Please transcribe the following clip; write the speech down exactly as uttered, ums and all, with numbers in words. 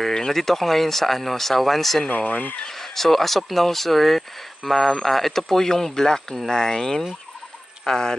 Nandito ako ngayon sa ano sa One Cenon. So as of now, sir, ma'am, uh, ito po yung Block nine. Uh,